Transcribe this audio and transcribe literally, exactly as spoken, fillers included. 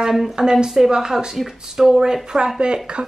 Um, and then say about how you could store it, prep it, cook.